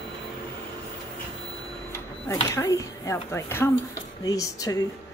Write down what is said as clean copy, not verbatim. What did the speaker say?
Okay, out they come, these two.